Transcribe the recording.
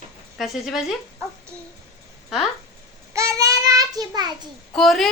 कशाची भाजी? ओके. हा. करेलाची भाजी. कोरे.